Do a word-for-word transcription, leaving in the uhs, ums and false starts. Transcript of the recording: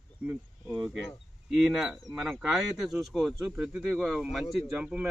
Okay, ఈయన మనం కాయ అయితే చూసుకోవచ్చు, ప్రతిదీ మంచి జంప్.